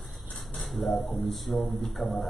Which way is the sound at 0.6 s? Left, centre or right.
Centre.